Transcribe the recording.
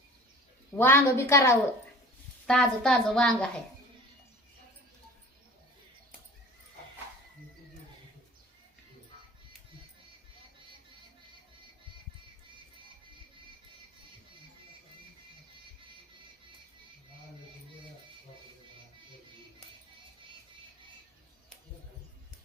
वांग बी करावं, ताजं ताजं वांग आहे.